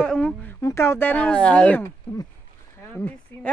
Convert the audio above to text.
Um caldeirãozinho. É uma piscina.